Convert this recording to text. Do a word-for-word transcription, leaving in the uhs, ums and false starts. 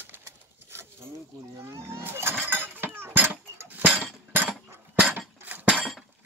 Nyame nkuni, Nyame nkuni.